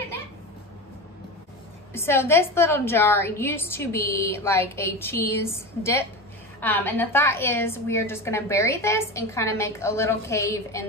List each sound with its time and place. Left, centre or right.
2.0 s a woman's voice: centre